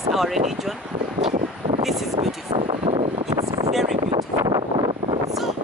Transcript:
Our religion. This is beautiful. It's very beautiful. So.